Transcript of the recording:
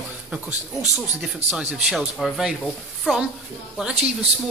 And of course, all sorts of different sizes of shells are available from, well, actually even smaller.